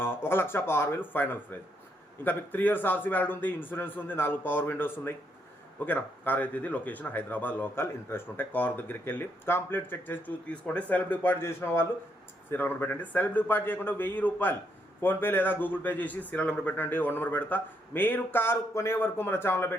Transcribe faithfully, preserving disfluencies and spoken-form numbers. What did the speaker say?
ఒక లక్ష పదహారు వేలు ఫైనల్ ప్రైస్. ఇంకా మీకు three years RC valid ఉంది, ఇన్సూరెన్స్ ఉంది, నాలుగు పవర్ విండోస్ ఉన్నాయి. ఓకేనా? కార్ అయితే ఇది. Location Hyderabad local. Interest ఉంటే కార్ దగ్గరికి వెళ్ళి కంప్లీట్ చెక్ చేసి చూ తీసుకోండి. సెల్ఫ్ డిపాజిట్ చేసిన వాళ్ళు సీరియల్ నెంబర్ పెట్టండి. సెల్ఫ్ డిపాజిట్ చేయకుండా వెయ్యి రూపాయలు ఫోన్పే లేదా గూగుల్ పే చేసి సీరియల్ నెంబర్ పెట్టండి. వన్ నెంబర్ పెడతా. మీరు కారు కొనే వరకు మన ఛానల్లో.